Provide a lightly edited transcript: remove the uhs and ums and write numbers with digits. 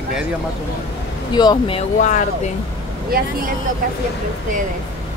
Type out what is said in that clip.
Media más o menos. Dios me guarde. Y así les toca siempre a ustedes.